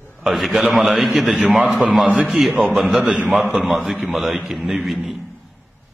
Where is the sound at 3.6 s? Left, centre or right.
Centre.